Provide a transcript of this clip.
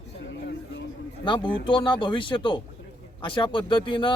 ना भूतो ना भविष्यतो अशा पद्धतीनं.